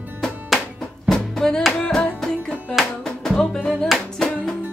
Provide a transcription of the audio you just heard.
Whenever I think about opening up to you.